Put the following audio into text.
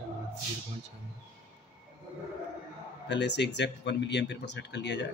0.6। पहले इसे exact 1 milli ampere पर सेट कर लिया जाए।